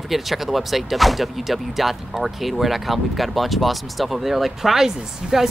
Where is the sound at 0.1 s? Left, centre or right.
Centre.